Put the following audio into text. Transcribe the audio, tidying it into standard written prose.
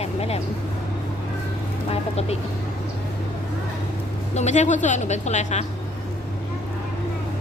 มไม่แหลม มาปกติ หนูไม่ใช่คนสวย หนูเป็นคนอะไรคะ?